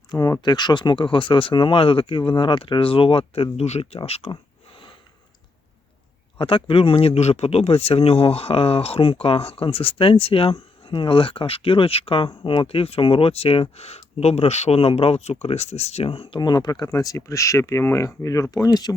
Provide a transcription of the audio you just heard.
От, якщо смакових властивостей немає, то такий виноград реалізувати дуже тяжко. А так, велюр мені дуже подобається, в нього хрумка консистенція, легка шкірочка. От, і в цьому році добре, що набрав цукристості. Тому, наприклад, на цій прищепі ми велюр повністю.